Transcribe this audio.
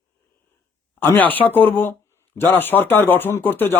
আমি আশা করব যারা সরকার গঠন করতে